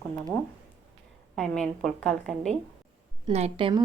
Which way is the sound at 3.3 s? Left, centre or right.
Right.